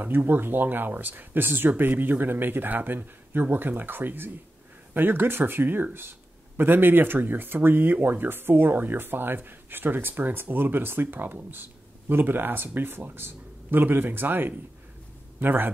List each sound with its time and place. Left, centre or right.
0.0 s speech: right